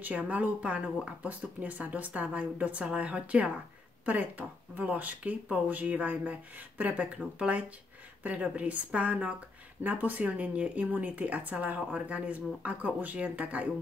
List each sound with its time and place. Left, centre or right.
0.0 s speech: right